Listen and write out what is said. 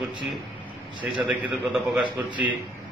করছি, সেই সাথে কৃতজ্ঞতা প্রকাশ করছি।